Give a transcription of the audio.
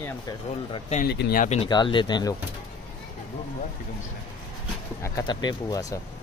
हम पेट्रोल रखते हैं लेकिन यहाँ पे निकाल देते हैं लोग। आका पेप हुआ सब।